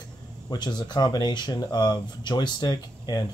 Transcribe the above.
which is a combination of joystick and